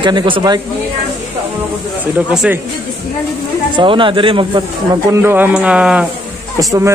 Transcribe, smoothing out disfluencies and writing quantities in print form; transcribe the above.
Kani ko sa bike. Si Doc Jose. Sa una diri magpundo ang mga customer.